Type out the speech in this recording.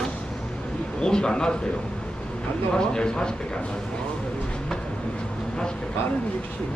50 안 나왔어요. 안 나와? 40, 40밖에 안 나왔어요. 40밖에. 빠른 60.